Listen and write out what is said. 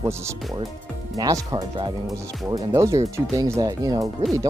was a sport. NASCAR driving was a sport, and those are two things that, you know, really don't